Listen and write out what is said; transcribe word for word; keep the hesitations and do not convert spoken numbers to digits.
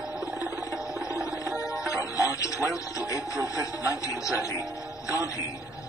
From March twelfth to April fifth, nineteen thirty, Gandhi